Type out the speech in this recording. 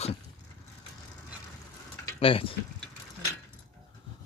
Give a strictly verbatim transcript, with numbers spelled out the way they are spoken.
Evet.